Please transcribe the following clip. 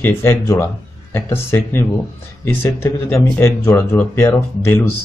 এক জোড়া একটা সেট নিব, এই সেট থেকে যদি আমি এক জোড়া জোড়া pair of values.